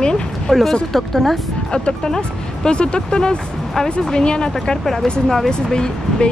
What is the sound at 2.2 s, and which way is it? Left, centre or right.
Speech, left.